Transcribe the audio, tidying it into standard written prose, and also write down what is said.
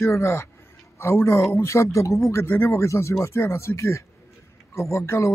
A un santo común que tenemos, que es San Sebastián, así que con Juan Carlos.